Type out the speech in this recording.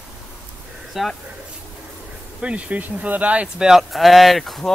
So, finished fishing for the day. It's about 8 o'clock.